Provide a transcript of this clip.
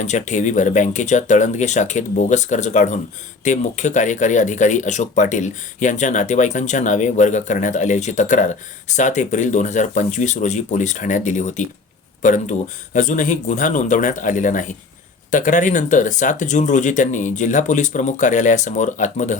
ठेवीवर बँकेच्या तळंदगे शाखेत बोगस कर्ज काढून ते मुख्य कार्यकारी अधिकारी अशोक पाटील यांच्या नातेवाईकांच्या नावे वर्ग करण्यात आल्याची तक्रार 7 एप्रिल 2025 रोजी पोलीस ठाण्यात दिली होती. परंतु अजूनही गुन्हा नोंदवण्यात आलेला नाही. तक्रारीनंतर 7 जून रोजी त्यांनी जिल्हा पोलीस प्रमुख कार्यालयासमोर आत्मदहन.